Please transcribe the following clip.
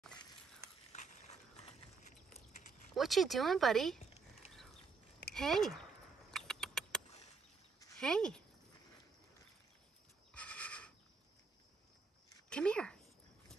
What you doing, buddy? Hey. Hey. Come here.